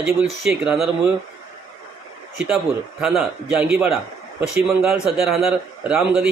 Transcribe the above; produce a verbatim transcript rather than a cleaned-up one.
राजेबुल शेख, राहणार मूळ सीतापूर, ठाणा जांगीपाडा, पश्चिम बंगाल, सध्या राहणार रामगली.